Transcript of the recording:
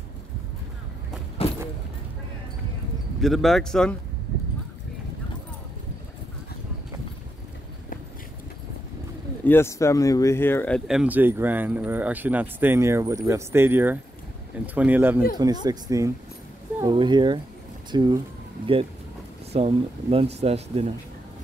Get it back, son. Yes, family, we're here at MJ Grand. We're actually not staying here, but we have stayed here in 2011 and 2016. But we're here to get some lunch slash dinner.